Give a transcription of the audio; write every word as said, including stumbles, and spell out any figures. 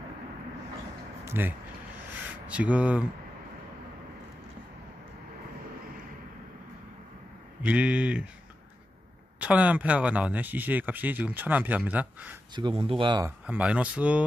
네, 지금 일 천 암페어가 나왔네. 씨씨에이 값이 지금 천 암페어입니다. 지금 온도가 한 마이너스.